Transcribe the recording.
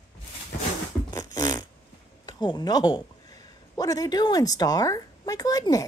Oh no. What are they doing, Star? My goodness.